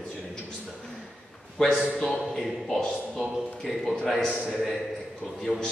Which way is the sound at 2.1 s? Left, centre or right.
Centre.